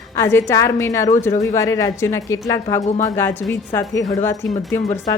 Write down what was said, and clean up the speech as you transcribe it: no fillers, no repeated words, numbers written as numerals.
આજે 4 મેના રોજ રવિવારે રાજ્યના કેટલાક ભાગોમાં ગાજવીજ સાથે હળવાથી મધ્યમ વરસાદ.